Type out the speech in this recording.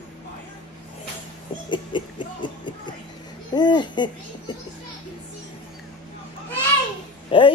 Hey!